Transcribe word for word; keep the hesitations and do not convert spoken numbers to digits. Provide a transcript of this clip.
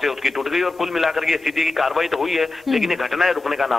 उसकी टूट गई। और कुल मिलाकर के स्थिति की कार्रवाई तो हुई है, लेकिन ये घटनाएं रुकने का नाम।